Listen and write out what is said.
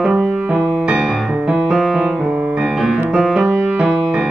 (no speech)